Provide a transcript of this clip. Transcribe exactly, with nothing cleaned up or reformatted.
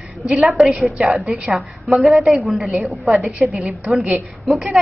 जिल्हा परिषदच्या अध्यक्षा मंगलाताई गुंडले, उपाध्यक्ष दिलीप धोंडगे, मुख्य.